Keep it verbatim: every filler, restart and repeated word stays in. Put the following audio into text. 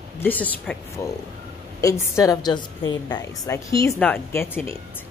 disrespectful instead of just playing nice. Like, he's not getting it.